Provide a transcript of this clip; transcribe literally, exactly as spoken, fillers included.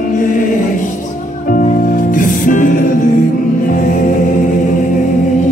Nicht. Gefühle lügen nicht.